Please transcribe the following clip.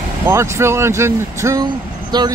Archfield Engine 236.